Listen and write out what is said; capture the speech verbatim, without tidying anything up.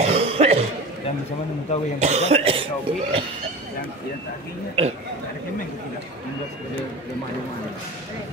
Dan macam mana mengetahui yang bertugas, tak okey. Dan yang terakhirnya, nak recommend ke tidak invest kepada jemaah-jemaah ni?